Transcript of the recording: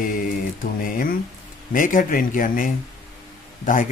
3M. මේක හැටියට n කියන්නේ 10.